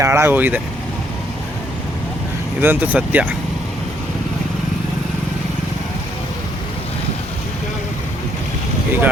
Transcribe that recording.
ಹಾಳಾಗೋಗಿದೆ, ಇದಂತೂ ಸತ್ಯ. ಈಗ.